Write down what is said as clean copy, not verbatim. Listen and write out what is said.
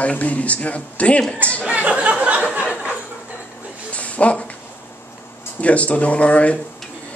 Diabetes, god damn it. Fuck. You guys still doing alright?